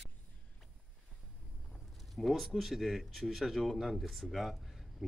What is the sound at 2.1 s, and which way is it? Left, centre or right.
Speech, centre.